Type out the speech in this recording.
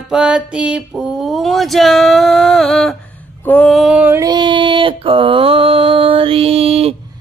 ગણપતિ પૂજા કોણે કરી?